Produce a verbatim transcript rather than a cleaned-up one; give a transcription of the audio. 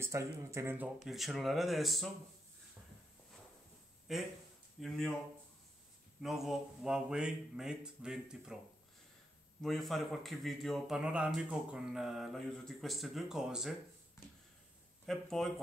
Sta tenendo il cellulare adesso e il mio nuovo Huawei Mate venti Pro. Voglio fare qualche video panoramico con l'aiuto di queste due cose e poi.